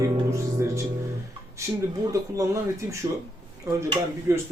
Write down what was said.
Olur sizler için. Şimdi burada kullanılan ritim şu. Önce ben bir göstereyim.